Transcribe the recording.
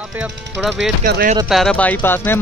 यहाँ पे अब थोड़ा वेट कर रहे हैं रतहरा बाईपास में।